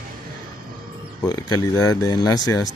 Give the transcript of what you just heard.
Calidad de enlace hasta.